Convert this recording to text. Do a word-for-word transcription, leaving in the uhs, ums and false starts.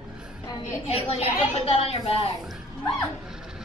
Caitlin, you have to put that on your bag.